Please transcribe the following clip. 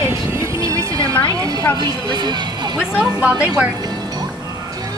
You can even read through their mind and probably even listen, whistle while they work.